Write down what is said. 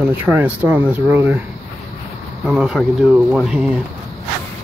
I'm gonna try installing this rotor. I don't know if I can do it with one hand.